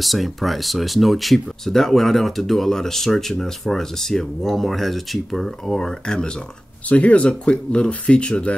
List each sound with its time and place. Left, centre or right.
0.0 s speech: centre
6.9 s speech: left